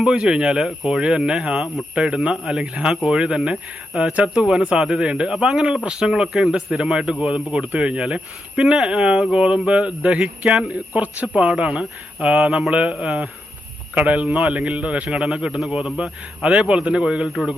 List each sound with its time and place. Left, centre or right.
0.0 s speech: centre
4.1 s speech: centre
4.4 s speech: centre